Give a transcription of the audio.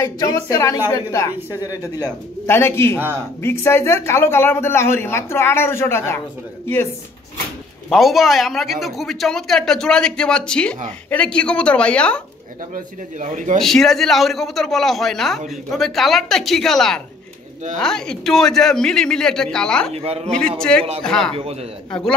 চমৎকার রানিং পেয়ারটা। বিগ সাইজের এটা দিলাম। তাই নাকি? হ্যাঁ। বিগ সাইজের কালো কালারের মধ্যে লাহোরি, মাত্র 1800 টাকা। 1800 টাকা। ইয়েস। বাবু ভাই, আমরা কিন্তু খুবই চমৎকার একটা জোড়া দেখতে পাচ্ছি। হ্যাঁ। এটা কি কবুতর ভাইয়া? এটা আমরা সিরাজি লাহোরি কয়। সিরাজি লাহোরি কবুতর বলা হয় না, তবে কালারটা কি কালার? হ্যাঁ, একটু ওই যে মিলি মিলি একটা কালার, মিলি চেক। হ্যাঁ, গোলাপ।